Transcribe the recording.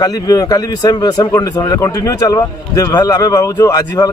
କାଲି ବି same condition, ଏଟା continue ଚାଲବା। ଯେ ଭାଲ ଆମେ ଭାବୁଛୁ ଆଜି ଭାଲ।